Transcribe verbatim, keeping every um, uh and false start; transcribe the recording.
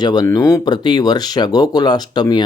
ಪ್ರತಿ ವರ್ಷ ಗೋಕುಲಾಷ್ಟಮಿಯ.